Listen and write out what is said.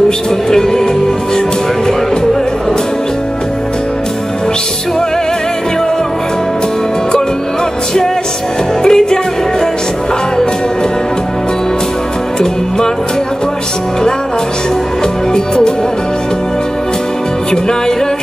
Busco entre mis recuerdos. Sueño con noches brillantes al tu mar de aguas claras y puras y un aire.